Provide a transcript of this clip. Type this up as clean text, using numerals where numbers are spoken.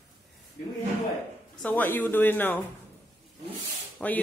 So what you doing now? What you